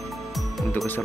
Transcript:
Untuk keseluruhan.